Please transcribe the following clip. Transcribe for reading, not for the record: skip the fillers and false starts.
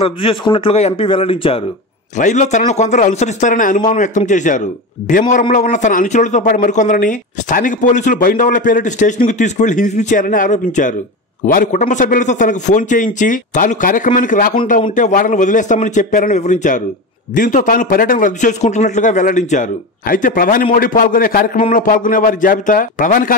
రద్దు చేసుకున్నట్లుగా ఎంపీ వెల్లడించారు. రైల్లో తనను కొందరు అనుసరిస్తారని అనుమానం వ్యక్తం చేశారు. భీమవరంలో ఉన్న తన అనుచరులతో పాటు మరికొందరిని స్థానిక పోలీసులు బైండోవర్ల పేరిట స్టేషన్కు తీసుకువెళ్లి హింసించారని ఆరోపించారు. వారి కుటుంబ సభ్యులతో తనకు ఫోన్ చేయించి తాను కార్యక్రమానికి రాకుండా ఉంటే వాళ్ళను వదిలేస్తామని చెప్పారని వివరించారు. దీంతో తాను పర్యటన రద్దు చేసుకుంటున్నట్లుగా వెల్లడించారు. అయితే ప్రధాని మోడీ పాల్గొనే కార్యక్రమంలో పాల్గొనే వారి జాబితా ప్రధాన